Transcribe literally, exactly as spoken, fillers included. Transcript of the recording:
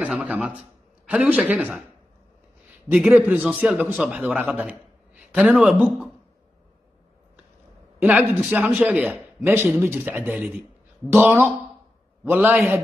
Markaa maanta maxaad igu sheekeynaysaa? Décret présidentiel bay kusoo baxday waraaqadani, tanina waa bug. Ina Cabdi Dugsiya waxaan u sheegayaa, meesheeda ma jirto cadaaladi doono, wallaahi.